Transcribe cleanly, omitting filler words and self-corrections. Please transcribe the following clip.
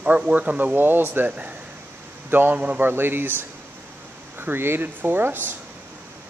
Artwork on the walls that Dawn, one of our ladies, created for us.